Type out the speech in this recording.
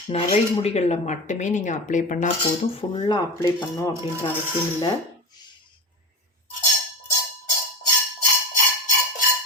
நரை முடிகளில் மட்டுமே நீங்கள் அப்ளை பண்ணால் போதும். ஃபுல்லாக அப்ளை பண்ணணும் அப்படின்ற அவசியம் இல்லை.